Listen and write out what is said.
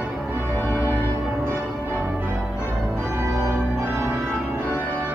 (no speech)